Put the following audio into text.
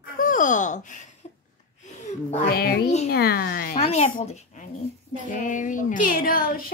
Cool. Very nice. Finally, I pulled a shiny. Very nice. Ditto.